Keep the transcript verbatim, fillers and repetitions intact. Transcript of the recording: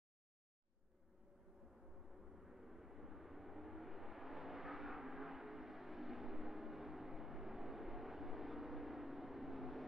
(no speech)